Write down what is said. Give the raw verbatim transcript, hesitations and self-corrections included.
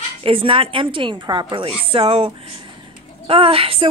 is not emptying properly. So, uh, so.